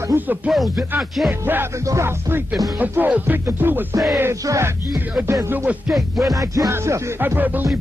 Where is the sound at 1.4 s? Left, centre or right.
Right.